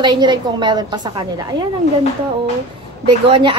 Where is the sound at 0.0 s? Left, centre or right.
Centre.